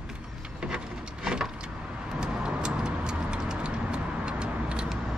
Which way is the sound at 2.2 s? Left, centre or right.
Centre.